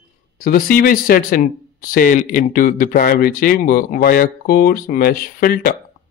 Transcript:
So the sewage sets in sail into the primary chamber via coarse mesh filter.